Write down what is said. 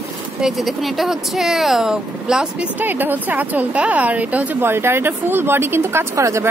তো এই যে দেখুন, এটা হচ্ছে ব্লাউজ পিসটা, এটা হচ্ছে আঁচলটা, আর এটা হচ্ছে বডিটা। আর এটা ফুল বডি কিন্তু কাজ করা যাবে।